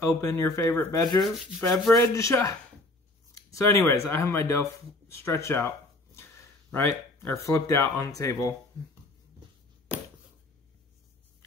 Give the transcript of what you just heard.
Open your favorite beverage. So anyways, I have my dough stretched out, right? Or flipped out on the table.